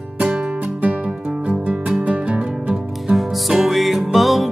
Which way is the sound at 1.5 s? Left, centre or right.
Right.